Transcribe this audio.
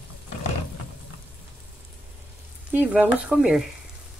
E vamos comer.